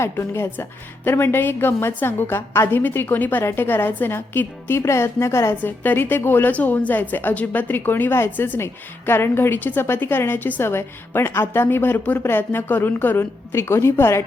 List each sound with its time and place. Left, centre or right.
0.0 s a woman's voice: left